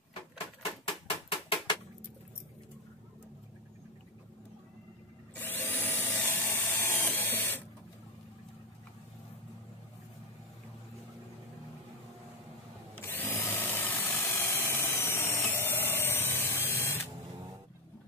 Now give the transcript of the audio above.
(no speech)